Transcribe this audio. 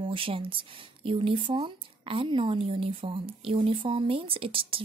Motions, uniform and non-uniform. Uniform means it